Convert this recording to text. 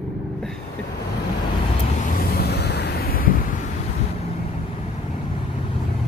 (no speech)